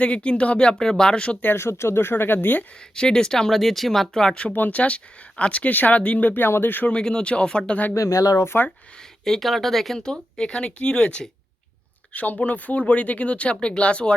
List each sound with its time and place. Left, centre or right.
0.0 s speech: left
1.5 s speech: left
2.9 s speech: centre
3.5 s speech: centre
4.5 s speech: left
5.4 s speech: left
6.8 s speech: centre
7.9 s speech: left
9.2 s speech: centre
10.0 s speech: centre